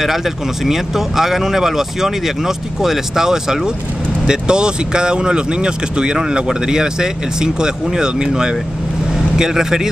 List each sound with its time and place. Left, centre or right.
0.0 s speech: centre